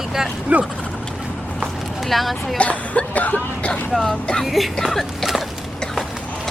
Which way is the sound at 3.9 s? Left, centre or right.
Centre.